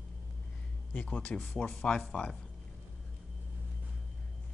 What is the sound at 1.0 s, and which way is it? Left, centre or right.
Speech, left.